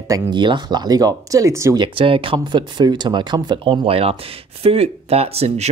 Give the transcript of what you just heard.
定義啦。嗱，呢個即係你照譯啫，comfort food 同埋 comfort 安慰啦，food that's enjoyed。